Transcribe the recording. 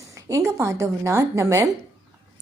இங்கே பார்த்தோம்னா நம்ம.